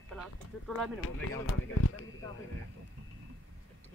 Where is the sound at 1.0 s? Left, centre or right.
Left.